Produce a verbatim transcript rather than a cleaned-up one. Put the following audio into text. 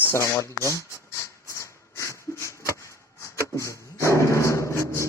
আসসালামু আলাইকুম।